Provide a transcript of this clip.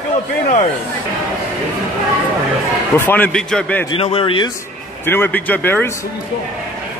Filipino. We're finding Big Joe Bear. Do you know where he is? Do you know where Big Joe Bear is?